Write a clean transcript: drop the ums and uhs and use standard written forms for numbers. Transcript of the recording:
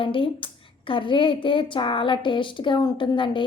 అండి. కర్రీ అయితే చాలా టేస్ట్గా ఉంటుందండి.